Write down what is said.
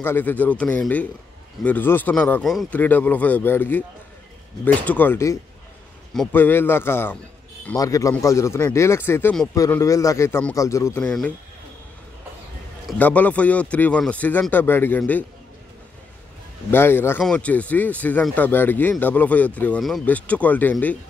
అమ్మకాలు అయితే జరుగుతున్నాయండి. మీరు చూస్తున్న రకం 355 బ్యాడ్గి బెస్ట్ క్వాలిటీ 30,000 దాకా మార్కెట్లో అమ్మకాలు జరుగుతున్నాయి. డీలక్స్ అయితే 32,000 దాకా అయితే అమ్మకాలు జరుగుతున్నాయండి. 5531 సింజెంటా బ్యాడ్గి అండి. రకం వచ్చేసి Syngenta Byadgi 5531 best quality అండి.